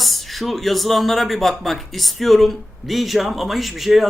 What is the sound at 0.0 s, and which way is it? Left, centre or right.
Speech, centre.